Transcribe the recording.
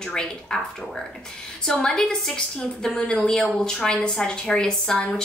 Drained afterward. So Monday the 16th, the moon in Leo will trine the Sagittarius sun, which